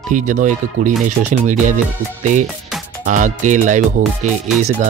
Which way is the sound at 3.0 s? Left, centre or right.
Right.